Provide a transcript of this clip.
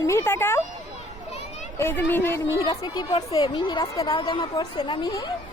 মিহির তাকাও। এই যে মিহির, মিহির আজকে কি পরছে? মিহির আজকে লাল জামা পরছে না মিহির?